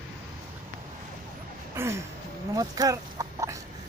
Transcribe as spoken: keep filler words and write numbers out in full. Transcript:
नमस्कार.